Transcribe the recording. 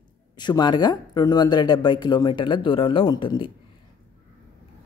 సుమారుగా 270 కిలోమీటర్ల దూరంలో ఉంటుంది.